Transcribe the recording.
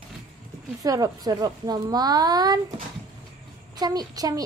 Sarap-sarap naman. Chami, chami.